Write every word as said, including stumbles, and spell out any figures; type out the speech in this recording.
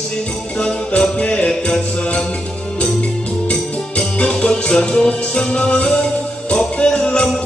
สินทันตแพทย์จัดสรร ทุกคนสนุกสนานออกเต้นลำ